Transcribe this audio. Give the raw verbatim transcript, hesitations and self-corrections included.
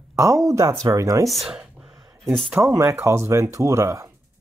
Oh, that's very nice. Install macOS Ventura.